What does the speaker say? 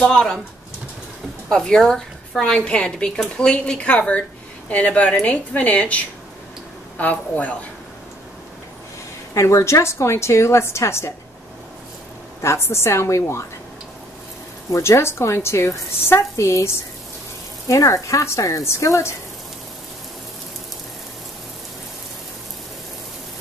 Bottom of your frying pan to be completely covered in about 1/8 of an inch of oil. And we're just going to, let's test it. That's the sound we want. We're just going to set these in our cast iron skillet.